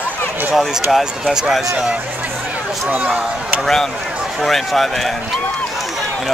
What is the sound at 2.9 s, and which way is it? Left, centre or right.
Speech, right.